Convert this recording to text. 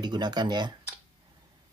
Digunakan ya.